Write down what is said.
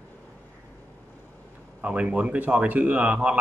Và mình muốn cái cho cái chữ hotline.